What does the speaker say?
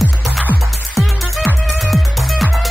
(no speech)